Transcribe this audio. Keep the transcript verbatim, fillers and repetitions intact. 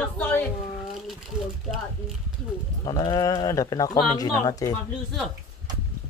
Nó nó để bên nó có mình gì nó chơi.